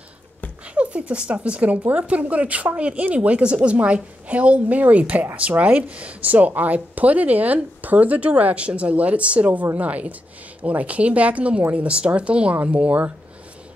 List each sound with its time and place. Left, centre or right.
0.7 s speech: right